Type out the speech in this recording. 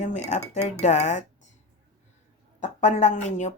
After that, takpan lang ninyo.